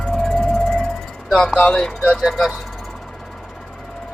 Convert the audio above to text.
Tam dalej widać jakaś.